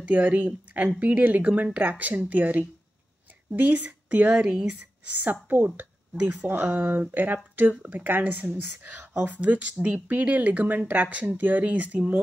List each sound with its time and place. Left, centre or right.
0.0 s a woman's voice: right
4.6 s speech: right
9.3 s speech: right